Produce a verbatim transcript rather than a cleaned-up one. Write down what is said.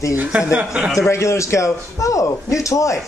The, and the, the regulars go, oh, new toy.